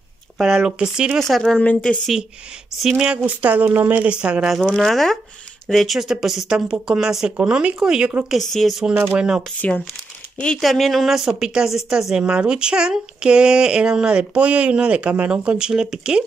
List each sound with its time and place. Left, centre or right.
0.6 s a woman's voice: centre
1.2 s speech: centre
2.8 s a woman's voice: centre
3.3 s speech: right
4.7 s a woman's voice: centre
8.3 s speech: centre
9.1 s a woman's voice: centre
9.6 s speech: centre
10.6 s a woman's voice: centre